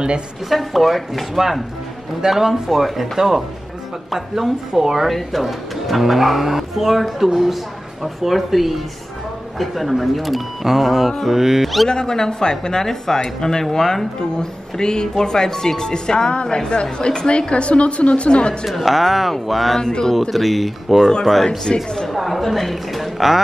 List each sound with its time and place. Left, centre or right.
0.5 s speech: centre
11.9 s speech: left
14.3 s a woman's voice: left
18.7 s speech: centre
19.8 s speech: left
20.2 s speech: centre
21.7 s speech: left
22.1 s speech: centre